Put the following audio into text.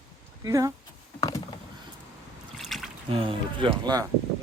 ഇല്ല. അല്ലേ?